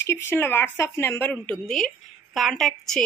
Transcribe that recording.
డిస్క్రిప్షన్లో WhatsApp number ఉంటుంది, contact.